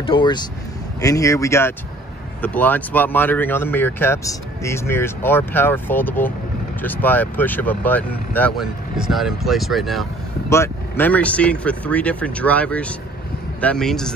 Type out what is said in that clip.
Doors. In here we got the blind spot monitoring on the mirror caps. These mirrors are power foldable just by a push of a button. That one is not in place right now. But memory seating for 3 different drivers. That means is